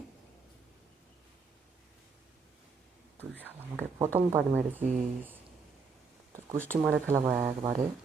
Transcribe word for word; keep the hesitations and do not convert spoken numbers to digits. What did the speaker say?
তুই শালা আমাকে প্রথম পাট মেরেছিস, তোর কুষ্টি মারে ফেলাবো একবারে।